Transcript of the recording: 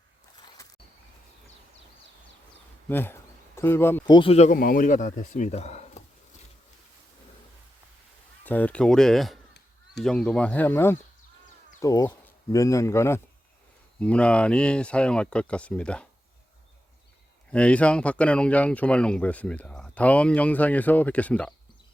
네, 틀밤 보수 작업 마무리가 다 됐습니다. 자, 이렇게 올해 이 정도만 하면 또 몇 년간은 무난히 사용할 것 같습니다. 네, 이상 박근혜 농장 주말농부였습니다. 다음 영상에서 뵙겠습니다.